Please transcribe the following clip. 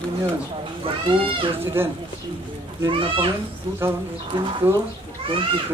Union, ka pu President in na pangin 2018 to 2020.